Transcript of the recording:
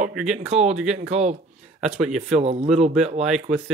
Oh, you're getting cold, you're getting cold. That's what you feel a little bit like with